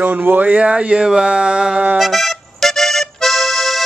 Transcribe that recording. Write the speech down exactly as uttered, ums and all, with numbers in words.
Voy a llevar.